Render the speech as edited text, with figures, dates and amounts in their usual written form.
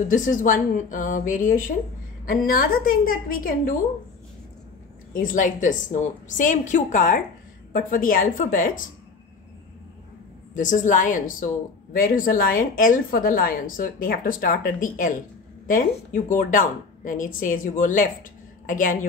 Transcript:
So this is one variation. Another thing that we can do is like this, no, same CueCard, but for the alphabets. This is lion. So where is the lion? L for the lion. So they have to start at the L. Then you go down. Then it says you go left. Again, you